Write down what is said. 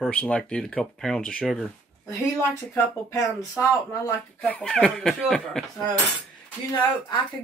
Person like to eat a couple pounds of sugar. He likes a couple pounds of salt, and I like a couple pounds of sugar. So, you know, I could.